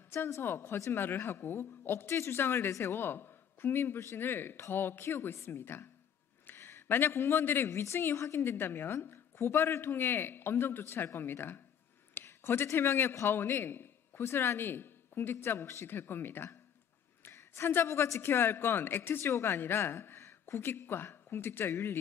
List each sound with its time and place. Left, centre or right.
0.1 s a woman's voice: left
12.1 s a sound: left
12.7 s a woman's voice: left